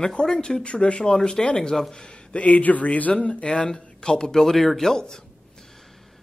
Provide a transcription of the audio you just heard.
According to traditional understandings of the age of reason and culpability or guilt.